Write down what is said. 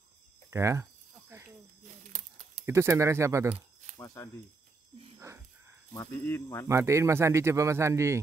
Udah. Itu senternya siapa tuh? Mas Andi. Matiin, Man. Matiin Mas Andi, coba Mas Andi.